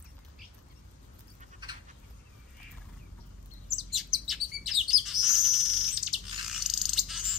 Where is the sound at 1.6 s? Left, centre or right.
Centre.